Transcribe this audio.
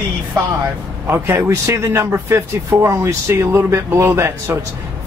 55. Okay, we see the number 54 and we see a little bit below that, so it's